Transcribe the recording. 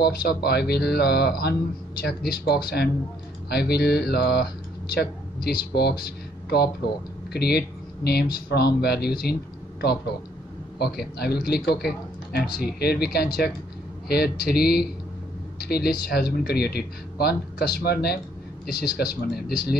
Pops up, I will uncheck this box and I will check this box, Toprow, create names from values in top row. Okay, I will click OK and see. Here we can check, here three lists has been created. One customer name, this is customer name, this